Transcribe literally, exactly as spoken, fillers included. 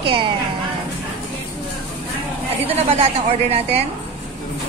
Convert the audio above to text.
Chicken. Ah, dito na ba lahat ng order natin?